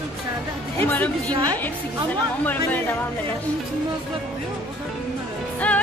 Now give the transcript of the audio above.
Güzeldi. Hepsi Umarım güzel. Hepsi güzel ama umarım böyle devam eder. Unutulmazlar oluyor. O da bunlar.